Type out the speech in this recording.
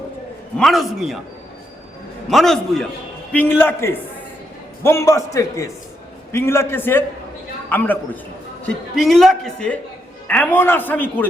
মানস Bhuiyan, Pingla case, বোমবাস্টের case, Pingla কেসের আমরা করেছি। সেই পিংলা কেসে এমন আসামি করে।